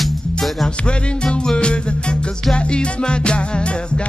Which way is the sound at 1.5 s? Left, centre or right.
Left.